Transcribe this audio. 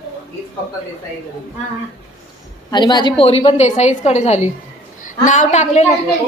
हीच फक्त देसाई घरी. आणि माझी पोरी पण देसाईच कडे झाली. नाव टाकलेलं.